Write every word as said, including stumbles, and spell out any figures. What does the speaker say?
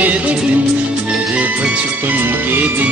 थे दिन, मेरे बचपन के दिन।